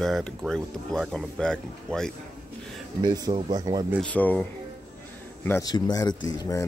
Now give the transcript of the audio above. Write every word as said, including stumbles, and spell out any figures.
Bad, the gray with the black on the back, white midsole, black and white midsole. Not too mad at these, man.